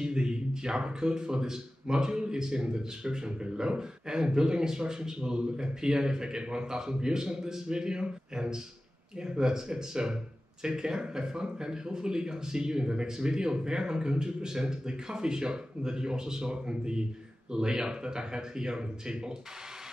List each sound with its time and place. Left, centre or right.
0.0 s a man's voice: right